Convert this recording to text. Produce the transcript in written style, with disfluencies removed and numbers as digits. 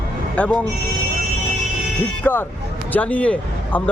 এবং ধিক্কার জানিয়ে আমরা।